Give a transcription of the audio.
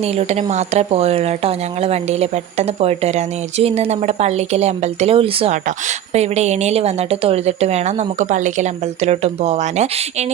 നീലൂട്ടനും മാത്രമേ പോയുള്ളൂ കേട്ടോ. ഞങ്ങൾ വണ്ടിയിൽ പെട്ടെന്ന് പോയിട്ട് വരാമെന്ന് വിചാരിച്ചു. ഇന്ന് നമ്മുടെ പള്ളിക്കലെ അമ്പലത്തിലെ ഉത്സവം കേട്ടോ. അപ്പോൾ ഇവിടെ എണിയിൽ വന്നിട്ട് തൊഴുതിട്ട് വേണം നമുക്ക് പള്ളിക്കൽ അമ്പലത്തിലോട്ടും പോകാൻ. എണി.